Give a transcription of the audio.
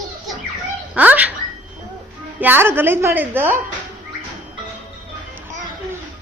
ಆ? ಯಾರು ಗಲೀಜ್ ಮಾಡಿದ್ದು?